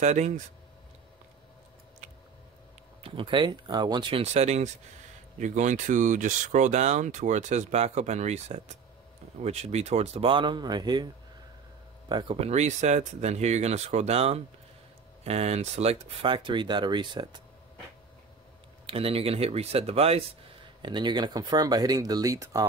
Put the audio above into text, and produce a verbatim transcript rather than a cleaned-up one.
Settings. Okay, uh, once you're in settings, you're going to just scroll down to where it says backup and reset, which should be towards the bottom right here. Backup and reset. Then here you're gonna scroll down and select factory data reset. And then you're gonna hit reset device, and then you're gonna confirm by hitting delete all.